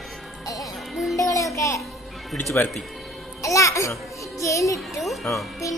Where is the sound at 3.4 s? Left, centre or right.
Left.